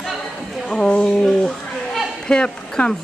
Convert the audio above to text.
Oh, Pip, come